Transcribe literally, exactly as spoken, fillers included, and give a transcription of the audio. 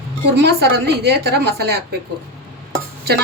ಕುರ್ಮಾ ಸಾರು ಅಂದರೆ ಇದೇ ಥರ ಮಸಾಲೆ ಹಾಕಬೇಕು. ಚೆನ್ನಾಗಿ.